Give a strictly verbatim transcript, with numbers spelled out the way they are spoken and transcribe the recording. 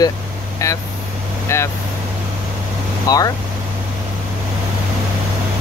F F R.